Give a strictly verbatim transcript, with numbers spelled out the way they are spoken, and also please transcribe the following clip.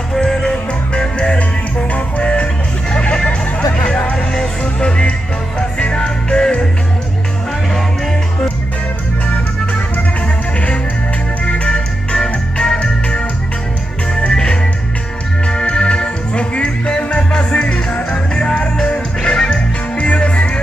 Puedo comprender ni cómo puedo mirarle sus ojitos fascinantes al momento. Sus ojitos me fascinan al mirarle. Y yo